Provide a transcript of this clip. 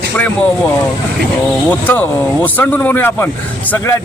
प्रेम ओसंडून म्हणूया आपण सगळ्या.